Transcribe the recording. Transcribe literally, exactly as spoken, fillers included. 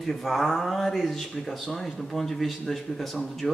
Entre várias explicações, do ponto de vista da explicação do.